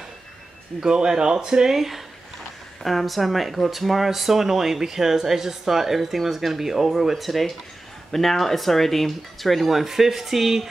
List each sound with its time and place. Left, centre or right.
0.7 s speech: centre